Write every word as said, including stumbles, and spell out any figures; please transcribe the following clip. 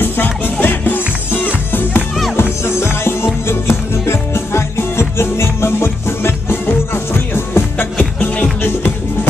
Shabbat.